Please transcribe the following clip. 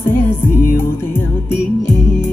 Sẽ dịu theo tiếng em.